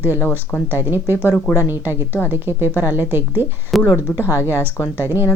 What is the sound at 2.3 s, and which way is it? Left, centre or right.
A woman's voice, right.